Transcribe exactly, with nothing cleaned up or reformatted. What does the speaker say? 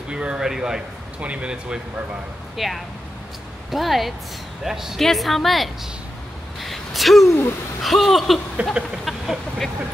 We were already like twenty minutes away from Irvine. Yeah. But that shit. Guess how much? Two.